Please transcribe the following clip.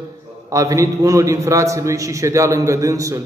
A venit unul din frații lui și ședea lângă dânsul.